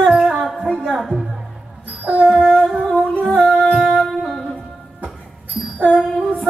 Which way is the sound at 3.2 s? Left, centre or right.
Left.